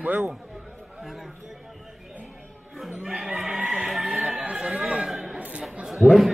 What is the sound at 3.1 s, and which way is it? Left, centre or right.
Speech, centre.